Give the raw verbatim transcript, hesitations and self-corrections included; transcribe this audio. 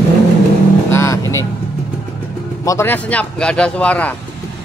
Nah, ini motornya senyap, nggak ada suara.